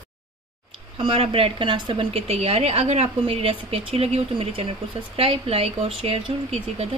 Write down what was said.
हमारा ब्रेड का नाश्ता बनके तैयार है। अगर आपको मेरी रेसिपी अच्छी लगी हो तो मेरे चैनल को सब्सक्राइब, लाइक और शेयर जरूर कीजिएगा।